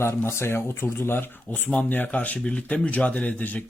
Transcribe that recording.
Masaya oturdular. Osmanlı'ya karşı birlikte mücadele edecekler.